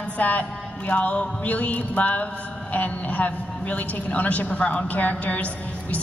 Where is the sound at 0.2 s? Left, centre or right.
Left.